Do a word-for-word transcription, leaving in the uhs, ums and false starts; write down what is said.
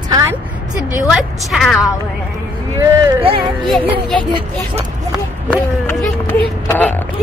Time to do a challenge. Yeah. Yeah, yeah, yeah, yeah, yeah, yeah.